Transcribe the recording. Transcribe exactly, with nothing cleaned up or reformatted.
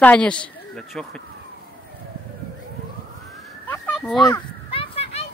Станешь. Да чё хоть? Ой.